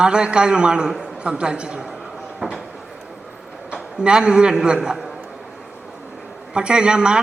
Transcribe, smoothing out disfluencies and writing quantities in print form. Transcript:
നാടകക്കാരുമാണ് സംസാരിച്ചിട്ടുള്ളത്. ഞാനിത് രണ്ടുമല്ല. പക്ഷേ ഞാൻ.